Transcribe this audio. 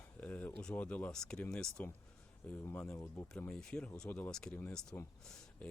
Узгодила з керівництвом, у мене от був прямий ефір, узгодила з керівництвом.